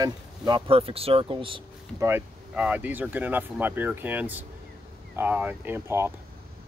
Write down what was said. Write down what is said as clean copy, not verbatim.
Not perfect circles, but these are good enough for my beer cans and pop.